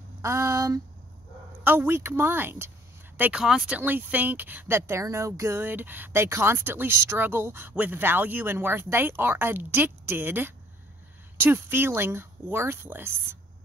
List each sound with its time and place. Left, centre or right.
0.2 s speech: right
1.6 s speech: right
3.3 s speech: centre
3.7 s speech: right
5.0 s speech: right
5.6 s speech: right
6.2 s speech: right